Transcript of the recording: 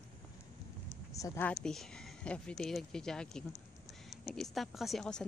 Sa dati, everyday nagja-jogging. Nag-stop kasi ako sa